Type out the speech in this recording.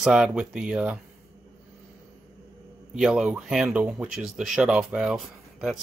Side with the yellow handle, which is the shutoff valve, that's